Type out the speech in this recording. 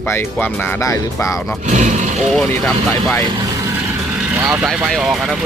ไฟความหนาได้หรือเปล่าเนาะโอ้นี่ทำสายไฟ เอาสายไฟออกนะ